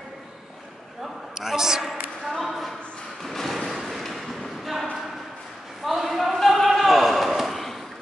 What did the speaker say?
Nice.